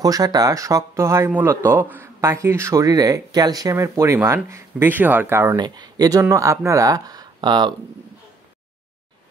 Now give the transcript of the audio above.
খোসাটা শক্ত হয় মূলত পাখির শরীরে ক্যালসিয়ামের পরিমাণ বেশি হওয়ার কারণে। এজন্য আপনারা।